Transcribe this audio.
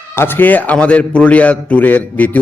আজকে আমাদের পুরুলিয়া ট্যুরের দ্বিতীয়।